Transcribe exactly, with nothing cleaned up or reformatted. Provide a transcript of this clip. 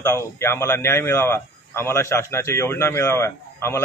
आहोत की आम्हाला न्याय मिळावा, आम्हाला शासनाच्या योजना मिळाव्या, आम्हाला.